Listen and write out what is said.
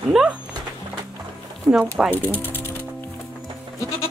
No. No biting.